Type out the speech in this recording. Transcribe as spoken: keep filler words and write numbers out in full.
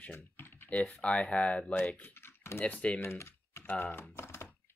If I had like an if statement, um,